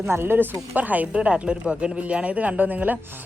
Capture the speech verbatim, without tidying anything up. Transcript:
നല്ലൊരു super hybrid ആയിട്ടുള്ള ഒരു ബൊഗൻവില്ലയാണ്. ഇത് കണ്ടോ നിങ്ങൾ?